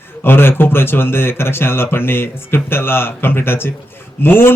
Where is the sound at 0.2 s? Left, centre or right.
Left.